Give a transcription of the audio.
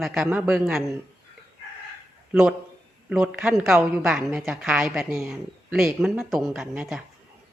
แล้วก็มาเบิ่งอัน รถคันเก่าอยู่บ้านแม่จ้ะขายแบบนี้เลขมันมาตรงกันแม่จ้ะ